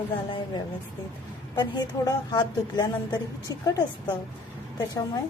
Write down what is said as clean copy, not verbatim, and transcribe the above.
झालं आहे व्यवस्थित. पण हे थोडं हात धुतल्यानंतरही चिकट असतं, त्याच्यामुळे.